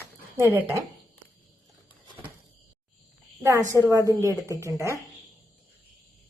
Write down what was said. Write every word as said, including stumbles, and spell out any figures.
ഇടട്ടെ. ഇത് ആശീർവാദിന്റെ എടുത്തിട്ടുണ്ട്.